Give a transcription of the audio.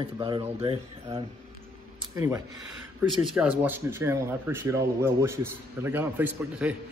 Think about it all day. Anyway, appreciate you guys watching the channel, and I appreciate all the well wishes that I got on Facebook today.